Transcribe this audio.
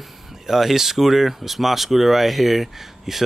His scooter, it's my scooter right here. You feel?